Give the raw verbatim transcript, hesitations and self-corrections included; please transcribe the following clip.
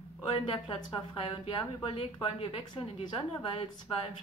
Und der Platz war frei und wir haben überlegt, wollen wir wechseln in die Sonne, weil es war im